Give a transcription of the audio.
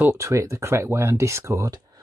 Talk to it the correct way on Discord.